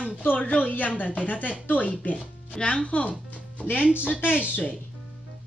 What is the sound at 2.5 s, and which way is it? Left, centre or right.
Speech, left.